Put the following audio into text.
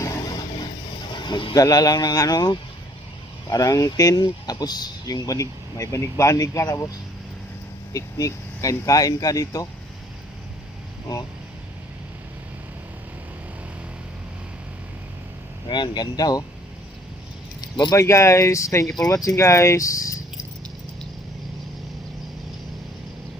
Magdala lang ng ano, parang tin, tapos yung banig, may banig-banig ka, tapos picnic, kain-kain ka dito. Oh. Ayan, ganda oh. Bye bye guys. Thank you for watching guys.